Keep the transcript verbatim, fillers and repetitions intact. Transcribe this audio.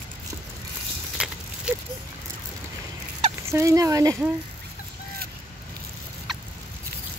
छैन भने।